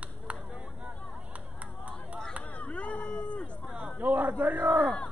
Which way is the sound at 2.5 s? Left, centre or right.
Left.